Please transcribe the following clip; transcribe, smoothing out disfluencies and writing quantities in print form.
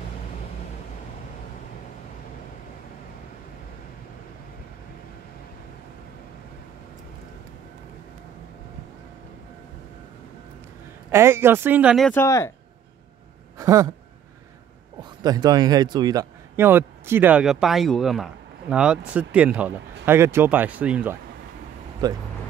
哎，有试运转列车哎，对，终于可以注意到，因为我记得有个8152嘛，然后是电头的，还有一个900试运转，对。